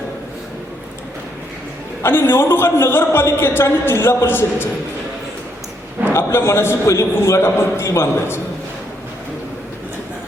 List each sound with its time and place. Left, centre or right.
2.0 s a man's voice: left
6.1 s a man's voice: left